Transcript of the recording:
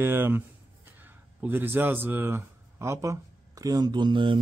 Pulverizează apa, creând un